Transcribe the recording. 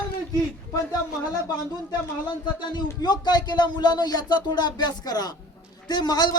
मिळतील, पण त्या महाला बांधून त्या महालांचा त्यांनी उपयोग काय केला मुलांना, याचा थोडा अभ्यास करा. ते महाल.